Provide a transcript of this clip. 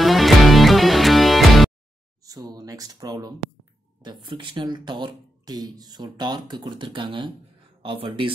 So next problem, the frictional torque T. So torque கொடுத்துருக்காங்க of a disc.